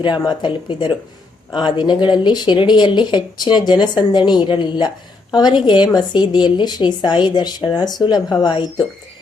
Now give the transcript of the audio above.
ಗ್ರಾಮ ತಲುಪಿದರು. ಆ ದಿನಗಳಲ್ಲಿ ಶಿರಡಿಯಲ್ಲಿ ಹೆಚ್ಚಿನ ಜನಸಂದಣಿ ಇರಲಿಲ್ಲ. ಅವರಿಗೆ ಮಸೀದಿಯಲ್ಲಿ ಶ್ರೀ ಸಾಯಿ ದರ್ಶನ ಸುಲಭವಾಯಿತು.